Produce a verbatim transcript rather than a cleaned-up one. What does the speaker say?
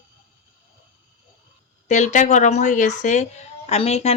তেলটা গরম হয়ে গেছে। আমি এখানে।